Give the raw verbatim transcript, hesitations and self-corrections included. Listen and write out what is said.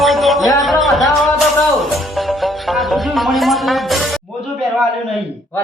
લે આટલો વધાવો તો કહું. આ જોજો, મણીમાં તો એક મોજું પહેરવા આલ્યું નહીં.